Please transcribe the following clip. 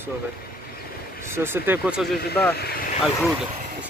Velho. Se você tem condição de ajudar, ajuda.